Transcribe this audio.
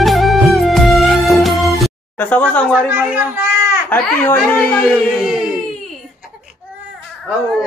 तो सबो संगवारी मन ला हैप्पी होली।